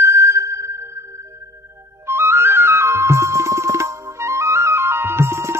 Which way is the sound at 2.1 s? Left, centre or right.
Right.